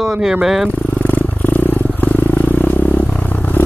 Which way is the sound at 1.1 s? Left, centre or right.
Left.